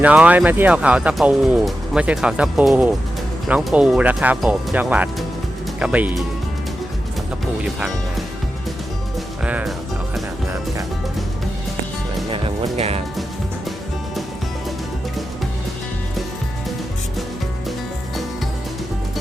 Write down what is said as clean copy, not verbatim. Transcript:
น้อยมาเที่ยวเขาตะปู ไม่ใช่เขาตะปู น้องปูนะครับผมจังหวัด กระบี่ เขาตะปูอยู่พังงา อ้าวเขาขนาดน้ำกัน สวยงามงดงาม